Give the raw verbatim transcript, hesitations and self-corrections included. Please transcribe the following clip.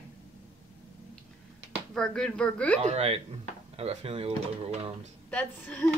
Very good, very good. All right. I'm feeling a little overwhelmed. That's...